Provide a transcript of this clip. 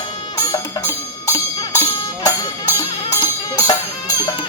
(no speech)